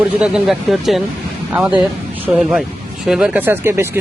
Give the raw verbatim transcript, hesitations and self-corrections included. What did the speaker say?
পরিচিত একজন ব্যক্তি হচ্ছেন আমাদের সোহেল ভাই। সোহেল ভাইয়ের কাছে আজকে বেশ কিছু।